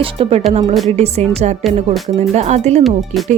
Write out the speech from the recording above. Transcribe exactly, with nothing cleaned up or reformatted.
ഇഷ്ടപ്പെട്ട നമ്മളൊരു design chart തന്നെ കൊടുക്കുന്നുണ്ട്. അതിൽ നോക്കിയിട്ട്.